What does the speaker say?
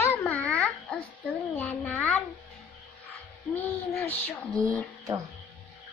Mama, gusto niya nag Minasyo. Dito.